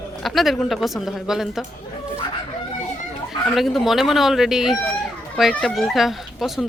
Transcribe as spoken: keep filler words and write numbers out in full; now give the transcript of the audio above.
আপনাদের কোনটা পছন্দ হয় বলেন তো? আমরা কিন্তু মনে মনে অলরেডি কয়েকটা বোরখা পছন্দ।